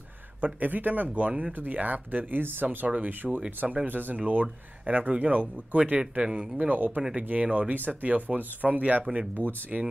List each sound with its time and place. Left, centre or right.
0.4 s speech: right
3.3 s speech: right
3.8 s speech: right
5.1 s speech: right
9.7 s speech: right